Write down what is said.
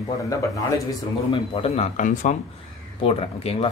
Important தான், but knowledge wise ரொம்ப ரொம்ப இம்பார்ட்டன்ட். நான் கன்ஃபார்ம் போடுறேன், ஓகேங்களா?